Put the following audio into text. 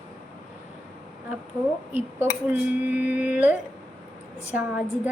അപ്പോൾ ഇപ്പോൾ ഫുള്ള് ഷാജിദ.